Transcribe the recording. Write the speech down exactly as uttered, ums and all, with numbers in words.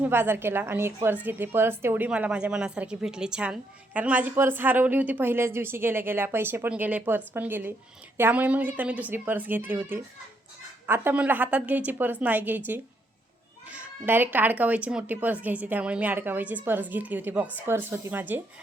मी बाजार केला आणि एक पर्स घेतली. पर्स तेवढी मला माझ्या मनासारखी भेटली छान, कारण माझी पर्स हरवली होती पहिल्याच दिवशी गेल्या गेल्या, पैसे पण गेले, पर्स पण गेले. त्यामुळे मग इथं मी दुसरी पर्स घेतली होती. आता म्हणलं हातात घ्यायची पर्स नाही घ्यायची, डायरेक्ट अडकावायची मोठी पर्स घ्यायची. त्यामुळे मी अडकावायचीच पर्स घेतली होती. बॉक्स पर्स होती माझी.